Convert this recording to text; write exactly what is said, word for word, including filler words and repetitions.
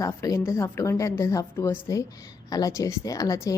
సాఫ్ట్గా, ఎంత సాఫ్ట్గా అంటే అంత సాఫ్ట్గా వస్తాయి అలా చేస్తే. అలా చే.